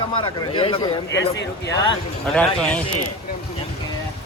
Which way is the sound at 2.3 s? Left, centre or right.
Centre.